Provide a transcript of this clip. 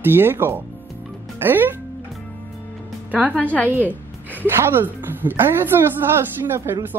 Diego，哎，赶快翻下一页。他的，哎，这个是他的新的佩鲁。